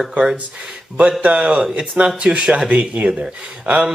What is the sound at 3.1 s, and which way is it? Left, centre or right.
Speech, centre.